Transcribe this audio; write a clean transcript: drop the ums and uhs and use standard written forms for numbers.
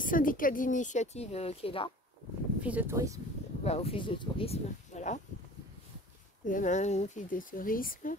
Syndicat d'initiative qui est là. Office de tourisme. Bah, office de tourisme, voilà. Vous avez un office de tourisme.